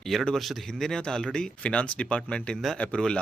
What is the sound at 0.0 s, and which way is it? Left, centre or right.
Speech, centre.